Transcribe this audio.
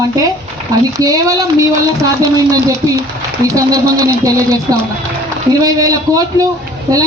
అంటే అది కేవలం మీ వల్ల సాధ్యమైందని చెప్పి ఈ సందర్భంగా నేను తెలియజేస్తా ఉన్నా. 20,000 కోట్లు.